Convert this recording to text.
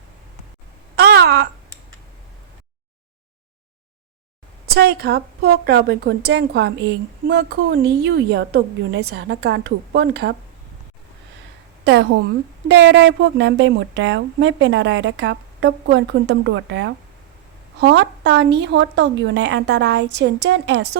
อ้า ใช่ครับ พวกเราเป็นคนแจ้งความเอง เมื่อครู่นี้ยู่เหยาตกอยู่ในสถานการณ์ถูกปล้นครับ แต่ผมได้ไล่พวกนั้นไปหมดแล้ว ไม่เป็นอะไรนะครับ รบกวนคุณตำรวจแล้ว โฮสต์ตอนนี้โฮสต์ตกอยู่ในอันตราย เฉินเจิ้นแอบ